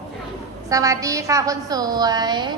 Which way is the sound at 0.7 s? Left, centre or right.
Centre.